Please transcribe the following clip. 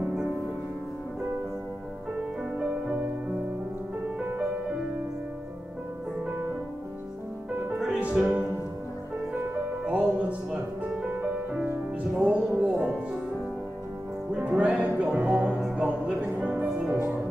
But pretty soon, all that's left is an old waltz we drag along the living room floor.